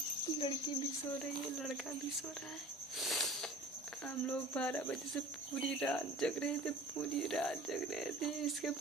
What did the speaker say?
लड़की भी सो रही है, लड़का भी सो रहा है। हम लोग 12 बजे से पूरी रात जग रहे थे, पूरी रात जग रहे थे। इसके।